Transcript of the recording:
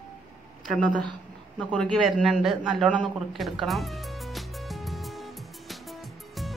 കണ്ടത് ഒന്ന് കുറുകി വരുന്നുണ്ട്. നല്ലോണം ഒന്ന് കുറുക്കിയെടുക്കണം.